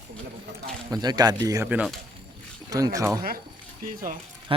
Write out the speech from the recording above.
บรรยากาศดีครับพี่น้อง เทิงเขา พี่สอง